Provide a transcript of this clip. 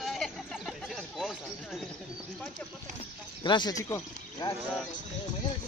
Gracias, chicos. Gracias.